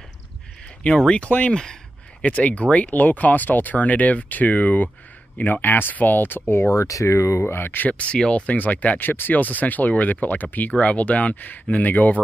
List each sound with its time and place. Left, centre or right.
0.8 s speech: centre
2.2 s speech: left
6.7 s speech: left